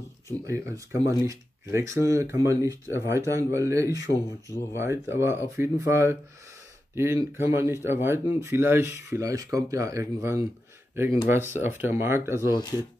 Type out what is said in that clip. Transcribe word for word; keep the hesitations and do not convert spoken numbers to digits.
Zum, das kann man nicht wechseln, kann man nicht erweitern, weil der ist schon so weit. Aber auf jeden Fall, den kann man nicht erweitern. Vielleicht, vielleicht kommt ja irgendwann irgendwas auf der Markt. Also